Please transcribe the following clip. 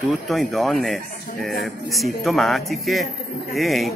Tutto in donne sintomatiche e in